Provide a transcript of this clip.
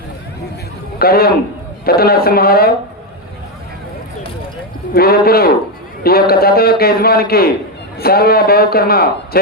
కడియం పెద్ద నరసింహారావు వీరిద్దరూ ఈ యొక్క జత యొక్క యజమానికి శాలువా బహుకరణ.